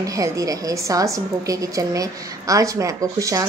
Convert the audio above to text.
Healthy रहें। सास बहू के किचन में आज मैं आपको खुशान।